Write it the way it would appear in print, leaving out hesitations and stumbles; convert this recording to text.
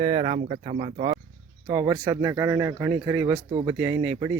રામકથામાં. તો આ વરસાદના કારણે ઘણી ખરી વસ્તુઓ બધી અહીં પડી.